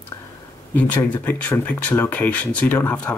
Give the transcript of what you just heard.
You can change the picture-in-picture location, so you don't have to have